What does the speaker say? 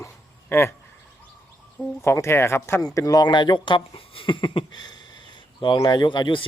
เอ๊ะ ของแท้ครับ ท่านเป็นรองนายกครับ รองนายกอายุ